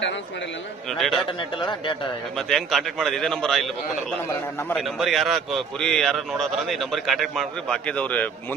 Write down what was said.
Date. Date ನೆಟ್ಟಿಲ್ಲ date. ಮತ್ತೆ ಹೆಂಗ್ contact ಮಾಡೋದು? ಇದೇ ನಂಬರ್ ಇಲ್ಲಿ ಕೊಟ್ರಲ್ಲ. ನಂಬರ್. ಈ ನಂಬರ್ ಯಾರ ಕುರಿ ಯಾರ ನೋಡೋದ್ರ ಈ ನಂಬರ್ ಕಾಂಟ್ಯಾಕ್ಟ್ ಮಾಡ್ರಿ. ಬಾಕಿದವ್ರು ಮುಂದೆ.